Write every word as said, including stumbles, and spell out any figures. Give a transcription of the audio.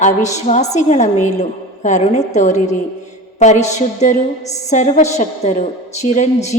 ಅವಿಶ್ವಾಸಿಗಳ ಮೇಲೂ ಕರುಣೆ ತೋರಿರಿ. ಪರಿಶುದ್ಧರು, ಸರ್ವಶಕ್ತರು, ಚಿರಂಜೀ.